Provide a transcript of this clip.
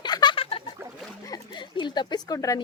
ಇಲ್ಲಿ ತಪ್ಪಿಸ್ಕೊಂಡ್ರ.